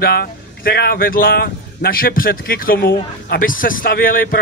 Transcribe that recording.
Která vedla naše předky k tomu, aby se stavěli.